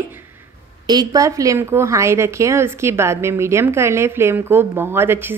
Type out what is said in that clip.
एक बार फ्लेम को हाई रखें और उसके बाद में मीडियम कर लें फ्लेम को। बहुत अच्छे।